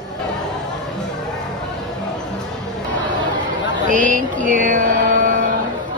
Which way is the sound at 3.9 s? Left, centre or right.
Right.